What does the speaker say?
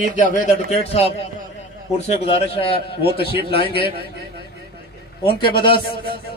Javed advocate साहब, उनसे गुजारिश है वो तशरीफ लाएंगे। उनके बदस।